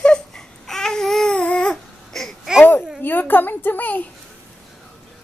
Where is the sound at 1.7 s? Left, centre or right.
Centre.